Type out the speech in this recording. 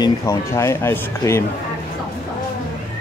ของใช้ไอศครีม